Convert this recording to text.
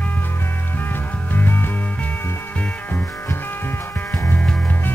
(no speech)